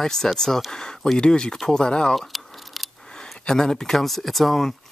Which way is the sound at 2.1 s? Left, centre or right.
Centre.